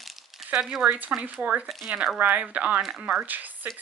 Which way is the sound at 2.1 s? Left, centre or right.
Right.